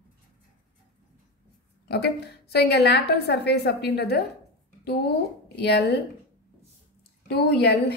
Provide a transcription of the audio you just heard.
Okay, so இங்கே lateral surface அப்படின்றது 2L 2L.